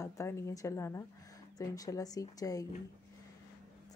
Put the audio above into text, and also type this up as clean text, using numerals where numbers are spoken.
आता नहीं है चलाना, तो इंशाल्लाह सीख जाएगी।